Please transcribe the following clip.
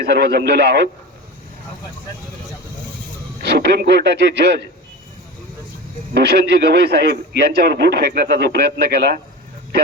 सर्व जमलेलो आहोत. सुप्रीम कोर्टाचे जज भूषणजी गवई साहेब यांच्यावर बूट फेकण्याचा जो प्रयत्न केला. त्या